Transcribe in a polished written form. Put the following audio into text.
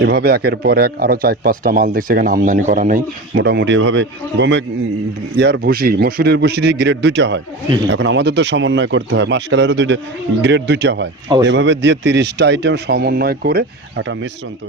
এভাবে একের পর এক আরও 4-5টা মাল দেখছি এখানে আমদানি করা নেই। মোটামুটি এভাবে গমে ইয়ার ভুসি, মসুরের ভুসির গ্রেড দুইটা হয়। এখন আমাদের তো সমন্বয় করতে হয়, মাসকালেরও দুইটা গ্রেড দুইটা হয়। এভাবে দিয়ে 30টা আইটেম সমন্বয় করে একটা মিশ্রণ তৈরি।